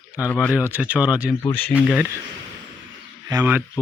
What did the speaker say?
তার বাড়ি হচ্ছে চরআজিমপুর সিঙ্গাইর হেমায়তপুর।